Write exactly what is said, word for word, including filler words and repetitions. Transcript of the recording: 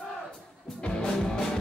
(no speech)